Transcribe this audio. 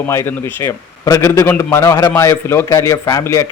ആയിരുന്നു വിഷയം. പ്രകൃതി കൊണ്ട് മനോഹരമായ ഫിലോകാലിയ ഫാമിലി.